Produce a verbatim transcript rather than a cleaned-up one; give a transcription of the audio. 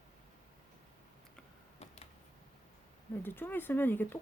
근데 이제 좀 있으면 이게 또.